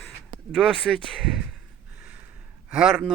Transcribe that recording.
Досить гарно.